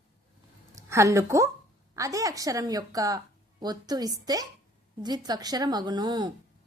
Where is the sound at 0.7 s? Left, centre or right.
Centre.